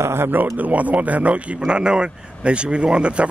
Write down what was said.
Have no, the ones that have no keep or not know it, they should be the ones that suffer.